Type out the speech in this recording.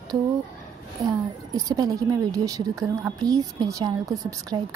तो इससे पहले कि मैं वीडियो शुरू करूं, आप प्लीज़ मेरे चैनल को सब्सक्राइब।